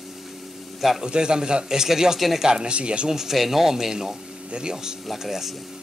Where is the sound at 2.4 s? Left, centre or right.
Right.